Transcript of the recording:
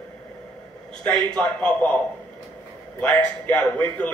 Stains like pawpaw. Last got a week to